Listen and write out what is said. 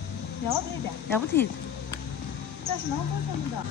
ཡག་པོ་ཐིག་ཡག་པོ་ཐིག་